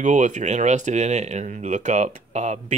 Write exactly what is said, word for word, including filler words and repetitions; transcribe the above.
Google if you're interested in it and look up uh,